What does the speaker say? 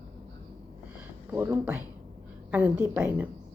โพสต์ลงไป อันนั้นที่ไปน่ะ